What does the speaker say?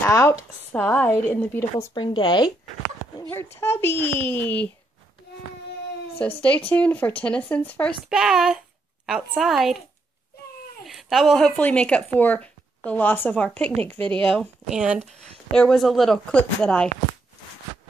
Outside in the beautiful spring day in her tubby. Yay. So stay tuned for Tennyson's first bath outside. Yay. That will hopefully make up for the loss of our picnic video. And there was a little clip that I